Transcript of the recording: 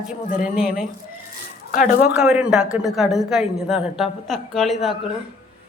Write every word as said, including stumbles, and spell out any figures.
മുതിര തന്നെയാണ്. കടുകൊക്കെ അവരുണ്ടാക്കുന്നുണ്ട്. കടുക് കഴിഞ്ഞതാണ് കേട്ടോ. അപ്പോൾ തക്കാളി ഇതാക്കണം.